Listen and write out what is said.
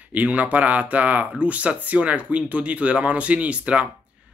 In una parata, lussazione al quinto dito della mano sinistra.